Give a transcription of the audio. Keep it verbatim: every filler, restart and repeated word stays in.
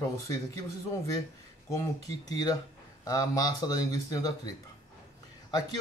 Para vocês aqui, vocês vão ver como que tira a massa da linguiça dentro da tripa. Aqui.